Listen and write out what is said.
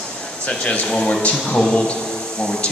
Such as when we're too cold, when we're too